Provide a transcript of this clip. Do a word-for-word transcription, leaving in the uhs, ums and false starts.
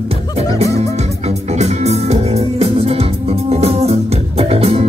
고기 냄새도.